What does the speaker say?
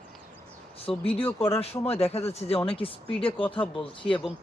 so video করার সময় দেখা যাচ্ছে যে অনেক স্পিডে কথা বলছি এবং